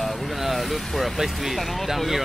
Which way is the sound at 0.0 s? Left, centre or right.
Centre.